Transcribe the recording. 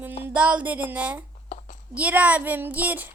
Dal derine. Gir abim gir.